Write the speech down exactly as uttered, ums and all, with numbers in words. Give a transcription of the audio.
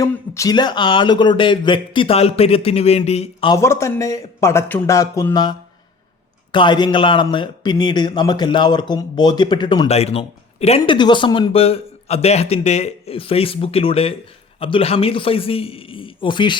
ചില ആളുകളുടെ വ്യക്തി താല്പര്യത്തിനു വേണ്ടി അവർ തന്നെ പടച്ചുണ്ടാക്കുന്ന കാര്യങ്ങളാണെന്ന് പിന്നീട് നമുക്കെല്ലാവർക്കും ബോധ്യപ്പെട്ടിട്ടുമുണ്ടായിരുന്നു. രണ്ട് ദിവസം മുൻപ് അദ്ദേഹത്തിന്റെ ഫേസ്ബുക്കിലൂടെ അബ്ദുൽ ഹമീദ് ഫൈസി ഒഫീഷ്യൽ.